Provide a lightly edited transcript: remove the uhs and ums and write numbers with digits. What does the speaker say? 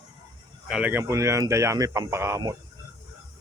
Lalagyan po nila ng dayami, pampakamot.